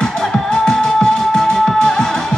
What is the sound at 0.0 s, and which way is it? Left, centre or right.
Music, centre.